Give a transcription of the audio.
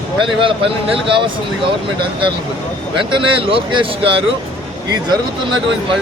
కానీ ఇవాళ 12 నెలలు కావస్తుంది గవర్నమెంట్ అధికారులకు. వెంటనే లోకేష్ గారు ఈ జరుగుతున్నటువంటి